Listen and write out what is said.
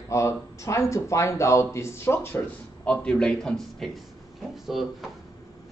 Trying to find out the structures of the latent space. Okay, so.